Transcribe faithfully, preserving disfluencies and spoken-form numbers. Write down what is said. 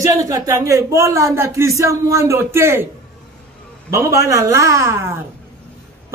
Jeune Katangais, bolanda Christian Mwando te. Bango baa na lar.